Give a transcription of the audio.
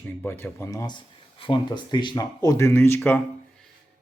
Батя Панас. Фантастична одиничка.